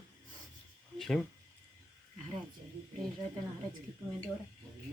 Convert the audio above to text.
Чим? Греція. Приїжджайте на грецькі помідори.